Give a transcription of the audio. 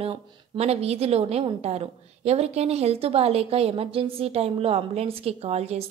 మన వీధిలోనే ఉంటారు. ఎవరికైనా హెల్త్ బాగాలేక ఎమర్జెన్సీ టైంలో అంబులెన్స్కి కాల్ చేసినా.